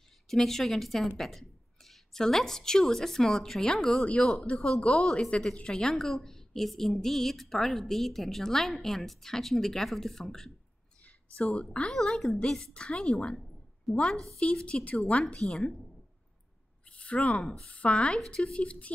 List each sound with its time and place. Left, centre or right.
0.3 s speech: centre
4.0 s a woman's voice: left
5.0 s a woman's voice: centre
11.3 s a woman's voice: left
11.7 s speech: centre
15.0 s a woman's voice: left
15.4 s speech: centre
16.9 s a sound: left
17.4 s speech: centre
17.6 s a woman's voice: left
18.1 s speech: centre
18.4 s a woman's voice: left